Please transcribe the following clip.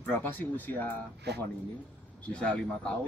Berapa sih usia pohon ini? Bisa 5 tahun?